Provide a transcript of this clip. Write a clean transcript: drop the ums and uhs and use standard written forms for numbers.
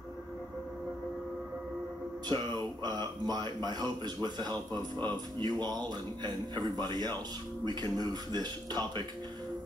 So my hope is, with the help of you all and everybody else, we can move this topic.